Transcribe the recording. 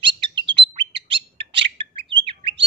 (no speech)